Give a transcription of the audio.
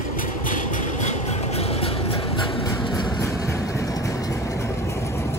(no speech)